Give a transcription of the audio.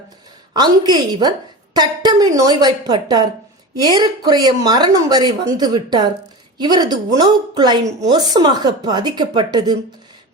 அங்கே இவர் தட்டமை நோய்வாய்ப்பட்டார். ஏறக்குறைய மரணம் வரை வந்துவிட்டார். இவரது உணவு குழாய் மோசமாக பாதிக்கப்பட்டது.